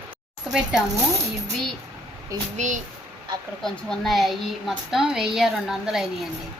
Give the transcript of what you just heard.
పెట్టాము. ఇవి ఇవి అక్కడ కొంచెం ఉన్నాయి. అవి మొత్తం 1200 అయినాయండి.